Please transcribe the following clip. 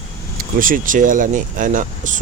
కృషి చేయాలని ఆయన.